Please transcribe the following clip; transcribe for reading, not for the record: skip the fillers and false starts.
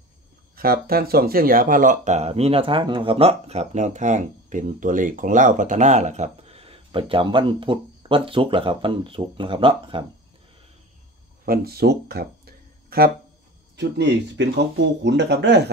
ครับ ทางช่องเซียงยาพาเลาะก็มีแนวทางนะครับเนาะ ครับ แนวทางเป็นตัวเลขของลาวพัฒนาล่ะครับ ประจำวันพุธ วันศุกร์ล่ะครับ วันศุกร์นะครับเนาะ ครับ วันศุกร์ครับ ครับ ชุดนี้เป็นของปู่ขุนนะครับเด้อ